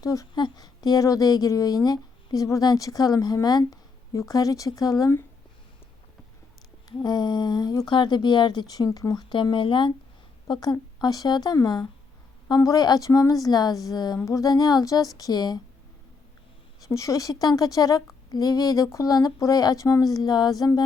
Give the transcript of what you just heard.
Dur. Heh, diğer odaya giriyor yine. Biz buradan çıkalım hemen. Yukarı çıkalım. Yukarıda bir yerde çünkü muhtemelen. Bakın aşağıda mı? Ama burayı açmamız lazım. Burada ne alacağız ki? Şimdi şu ışıktan kaçarak levyeyi de kullanıp burayı açmamız lazım. Ben